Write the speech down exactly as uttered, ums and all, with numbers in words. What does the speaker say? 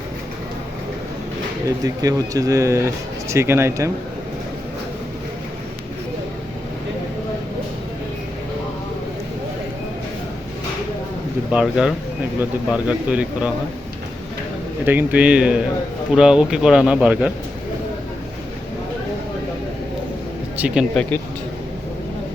এদিকে হচ্ছে যে চিকেন আইটেম, যে বার্গার, এগুলো দিয়ে বার্গার তৈরি করা হয়। এটা কিন্তু পুরা ওকে করা না burger, chicken packet.